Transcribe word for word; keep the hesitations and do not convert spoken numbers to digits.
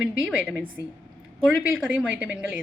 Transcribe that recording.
B, vitamin C. கொழுப்பில் கரையும் வைட்டமின்கள்.